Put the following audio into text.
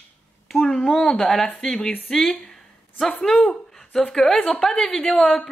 Tout le monde a la fibre ici, sauf nous. Sauf que eux, ils ont pas des vidéos à.